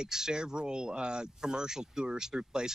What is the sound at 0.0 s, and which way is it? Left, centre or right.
Speech, right.